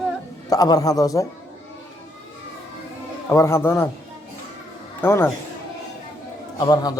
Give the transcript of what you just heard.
তো আবার হাঁদো আছে, আবার হাঁদো না, কেমন না, আবার হাঁদো।